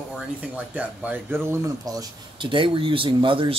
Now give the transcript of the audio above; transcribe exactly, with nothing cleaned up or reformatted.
Or anything like that. Buy a good aluminum polish. Today we're using Mother's.